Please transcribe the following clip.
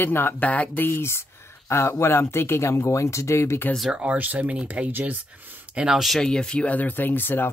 Did not bag these. What I'm thinking I'm going to do, because there are so many pages, and I'll show you a few other things that I've